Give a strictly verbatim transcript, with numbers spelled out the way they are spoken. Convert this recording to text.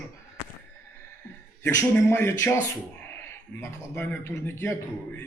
Якщо немає часу накладання турнікету.